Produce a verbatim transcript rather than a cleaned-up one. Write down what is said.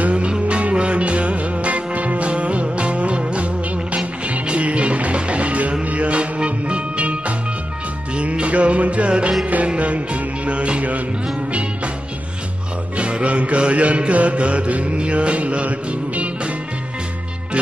Semuanya impian yang murni tinggal menjadi kenang-kenanganku, hanya rangkaian kata dengan lagu.